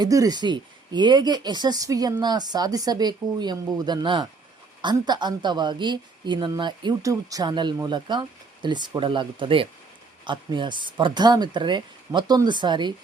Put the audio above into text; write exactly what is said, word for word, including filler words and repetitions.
ಎದುರಿಸಿ ಹೇಗೆ ಯಶಸ್ವಿಯನ್ನು ಸಾಧಿಸಬೇಕು ಎಂಬುದನ್ನು ಹಂತ ಹಂತವಾಗಿ ಈ ನನ್ನ ಯೂಟ್ಯೂಬ್ ಚಾನೆಲ್ ಮೂಲಕ ತಿಳಿಸಿಕೊಡಲಾಗುತ್ತದೆ. ಆತ್ಮೀಯ ಸ್ಪರ್ಧಾ ಮಿತ್ರರೇ, ಮತ್ತೊಂದು ಸಾರಿ.